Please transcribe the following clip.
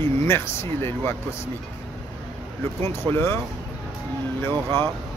Merci les lois cosmiques. Le contrôleur l'aura.